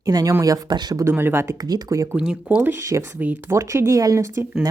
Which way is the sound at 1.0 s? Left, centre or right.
Right.